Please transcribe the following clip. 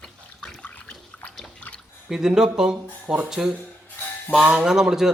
ഇതിന്റെ ഒപ്പം കുറച്ച് മാങ്ങ നമ്മൾ.